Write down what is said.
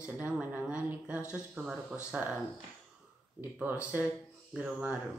Sedang menangani kasus pemerkosaan di Polsek Biromaru.